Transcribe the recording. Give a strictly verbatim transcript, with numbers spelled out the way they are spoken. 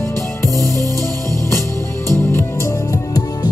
(no speech)